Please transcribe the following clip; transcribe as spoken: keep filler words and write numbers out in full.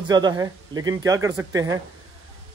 ज़्यादा है, लेकिन क्या कर सकते हैं।